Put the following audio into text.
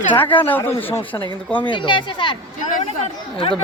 টাকা নাও তুমি, সমস্যা নেই, কিন্তু কমিয়ে দাও। স্যার। এটা তো।